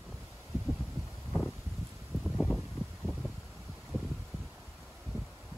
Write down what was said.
(no speech)